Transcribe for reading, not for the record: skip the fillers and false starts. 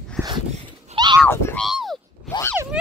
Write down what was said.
Help me!